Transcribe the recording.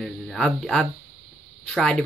I've tried to.